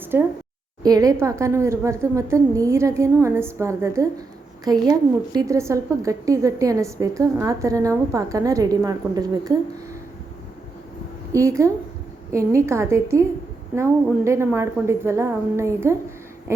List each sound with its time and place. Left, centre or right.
0.0 s a sound: centre
0.8 s a woman's voice: centre
11.3 s a woman's voice: centre